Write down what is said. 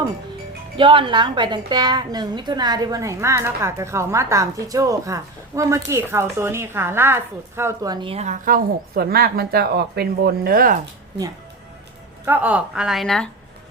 ย้อนหลังไปตั้งแต่1มิถุนาที่เพิ่นให้มาเนาะค่ะก็เข้ามาตามที่โชว์ค่ะเมื่อกี้เข้าตัวนี้ค่ะ ล่าสุดเข้าตัวนี้นะคะ เข้า6ส่วนมากมันจะออกเป็นบนเด้อเนี่ย ก็ออกอะไรนะ